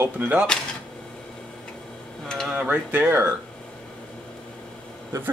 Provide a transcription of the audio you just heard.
Open it up. Right there. They're